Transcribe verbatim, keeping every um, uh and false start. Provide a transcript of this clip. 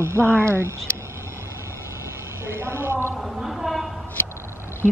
Large. Straight down the wall, thumbs on top.